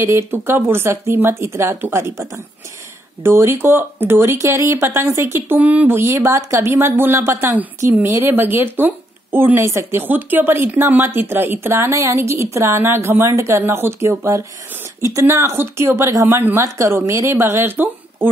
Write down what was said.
रे तू कब उड़ सकती, मत इतरा तू अरी पतंग। डोरी कह रही है पतंग से कि तुम ये बात कभी मत भूलना पतंग कि मेरे बगैर तुम उड़ नहीं सकते। खुद के ऊपर इतना मत इतरा, इतराना यानी कि इतराना, घमंड करना खुद के ऊपर, इतना खुद के ऊपर घमंड मत करो, मेरे बगैर तुम उड़।